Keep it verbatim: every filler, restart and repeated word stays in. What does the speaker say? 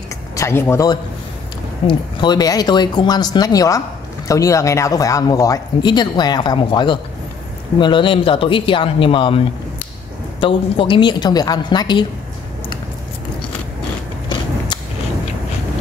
Trải nghiệm của tôi. Hồi bé thì tôi cũng ăn snack nhiều lắm, hầu như là ngày nào tôi phải ăn một gói, ít nhất cũng ngày nào phải ăn một gói cơ. Nhưng mà lớn lên bây giờ tôi ít khi ăn, nhưng mà tôi cũng có cái miệng trong việc ăn snack chứ.